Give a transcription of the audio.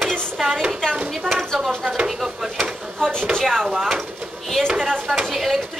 Jest stary i tam nie bardzo można do niego wchodzić, choć działa i jest teraz bardziej elektryczny.